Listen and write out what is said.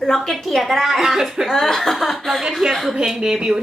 Rocketeer ก็ได้อะเออ Rocketeer คือเพลงเดบิวต์.